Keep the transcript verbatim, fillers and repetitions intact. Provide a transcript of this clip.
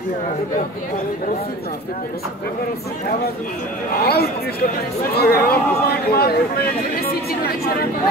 Desíti do večera.